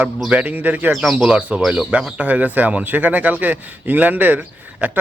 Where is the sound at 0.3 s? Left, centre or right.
Right.